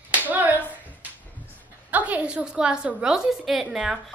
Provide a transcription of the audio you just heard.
Come on, Rose. Okay, so squad, so Rosie's in now.